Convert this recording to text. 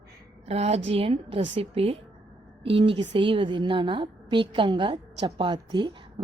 ராஜியன் recipe. இன்னைக்கு செய்வது என்னன்னா பீக்கங்காய் சப்பாத்தி.